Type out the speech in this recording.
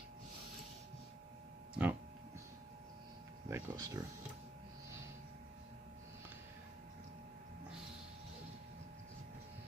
Oh, that goes through.